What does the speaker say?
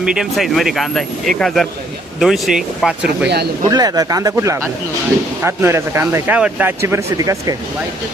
Medium size मध्ये कांदा आहे, 1205 रुपये. कुठला आहे आता कांदा? कुठला आपला? हातनोऱ्याचा कांदा आहे. काय वाटतं, आजची परिस्थिती कसं काय?